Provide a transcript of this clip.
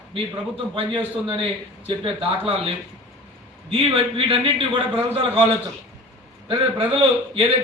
మీ ప్రభుత్వం పనిచేస్తుందని చెప్పే దాఖలాలు లేవు. వీటన్నింటినీ కూడా ప్రజల ఆలోచన, ప్రజలు ఏదైతే.